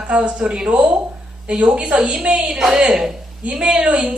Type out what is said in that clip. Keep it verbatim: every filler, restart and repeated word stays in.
카카오 스토리로. 네, 여기서 이메일을 이메일로.